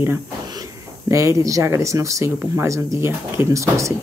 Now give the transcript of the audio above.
Né? Ele já agradecendo ao Senhor por mais um dia que Ele nos concedeu.